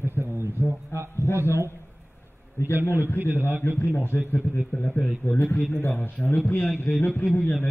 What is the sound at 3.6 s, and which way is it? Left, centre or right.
A man's voice, left.